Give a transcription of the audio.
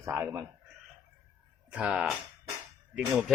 สารกับมัน ถ้า จริงๆผมใช้